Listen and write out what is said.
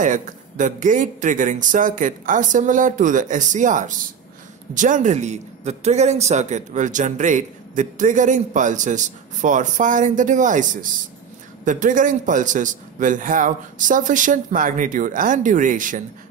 The gate triggering circuit are similar to the SCRs. Generally, the triggering circuit will generate the triggering pulses for firing the devices. The triggering pulses will have sufficient magnitude and duration.